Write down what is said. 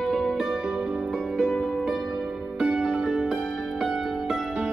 (no speech)